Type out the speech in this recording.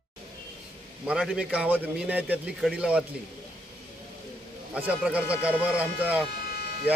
मराठी में कहावत, मी नाही त्यातली कडीला वाचली, अशा प्रकारचा कारभार आमचा. या.